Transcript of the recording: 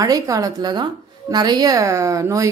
மழை காலத்தில் தான் நிறைய நோய்.